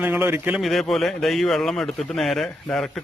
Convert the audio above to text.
നിങ്ങൾ ഒരിക്കലും ഇതേപോലെ ഈ വെള്ളം എടുത്തിട്ട് നേരെ ഡയറക്റ്റ്